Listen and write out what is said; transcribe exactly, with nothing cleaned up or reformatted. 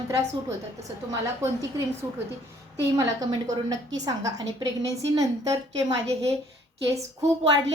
मंत्रा सूट होतं, तसं तुम्हाला कोणती क्रीम सूट होती तेही मला कमेंट करून नक्की सांगा. आणि प्रेग्नेन्सीनंतरचे माझे हे केस खूप वाढले.